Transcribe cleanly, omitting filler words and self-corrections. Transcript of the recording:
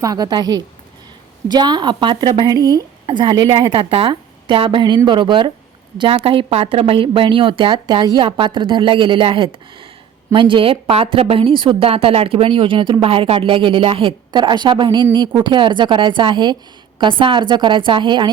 स्वागत आहे. ज्या अपात्र बहिणी झालेल्या आहेत आता, त्या बहिणींबरोबर ज्या काही पात्र बहिणी होत्या त्याही अपात्र धरल्या गेलेल्या आहेत. म्हणजे पात्र बहिणीसुद्धा आता लाडकी बहीण योजनेतून बाहेर काढल्या गेलेल्या आहेत. तर अशा बहिणींनी कुठे अर्ज करायचा आहे, कसा अर्ज करायचा आहे आणि